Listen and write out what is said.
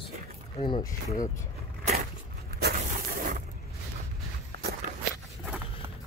Pretty much stripped.